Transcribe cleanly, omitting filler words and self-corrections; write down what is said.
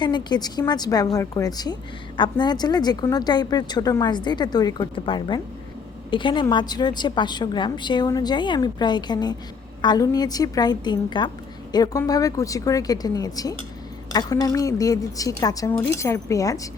এখানে কেচকি মাছ ব্যবহার করেছি। আপনারা চাইলে যে কোনো টাইপের ছোট মাছ দিয়ে এটা তৈরি করতে পারবেন। এখানে মাছ রয়েছে 500 গ্রাম, সেই অনুযায়ী আমি প্রায় এখানে আলু নিয়েছি প্রায় 3 কাপ, এরকমভাবে কুচি করে কেটে নিয়েছি। এখন আমি দিয়ে দিচ্ছি কাঁচামরিচ আর পেঁয়াজ।